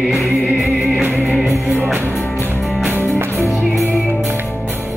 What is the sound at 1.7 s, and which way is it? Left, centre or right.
Music, right.